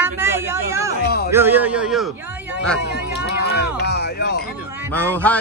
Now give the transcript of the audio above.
Yo yo yo yo. Yo yo yo yo. Một, hai.